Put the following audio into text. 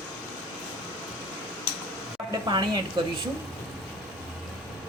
આપણે પાણી એડ કરીશું.